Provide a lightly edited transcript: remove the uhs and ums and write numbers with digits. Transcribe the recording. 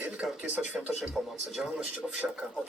Wielka Orkiestra Świątecznej Pomocy, działalność Owsiaka od